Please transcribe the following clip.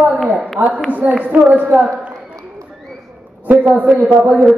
Парни, отличная четверочка. Все, кто на сцене, поаплодируйте.